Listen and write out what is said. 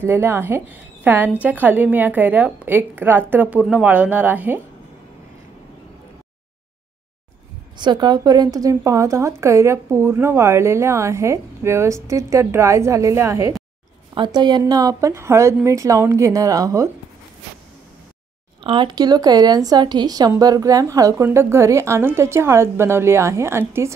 आहे. फॅनच्या खाली मी या कैऱ्या एक रात्र पूर्ण वाळवणार आहे. सकाळपर्यंत तुम्ही पाहत आहात कैऱ्या पूर्ण वाळलेल्या आहेत, व्यवस्थित त्या ड्राय झालेल्या आहेत. आता यांना आपण हळद मीठ लावून घेणार आहोत. 8 किलो कैऱ्यांसाठी 100 ग्रॅम हळकुंड घरी आणून त्याची हळद बनवली आहे आणि तीच.